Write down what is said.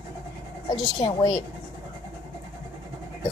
I just can't wait.